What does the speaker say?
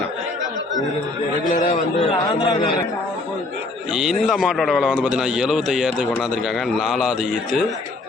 ரெகுலராக வந்து. இந்த மாட்டோட விலை வந்து பார்த்தீங்கன்னா 75,000த்துக்கு கொண்டாந்துருக்காங்க. நாலாவது ஈத்து.